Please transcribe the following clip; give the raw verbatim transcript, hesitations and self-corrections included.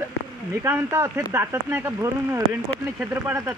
मी काय म्हणतो, ते दातात नाही का भरून रेनकोटने छिद्र पाडतात.